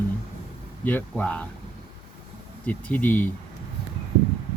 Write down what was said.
เยอะกว่า จิตที่ดี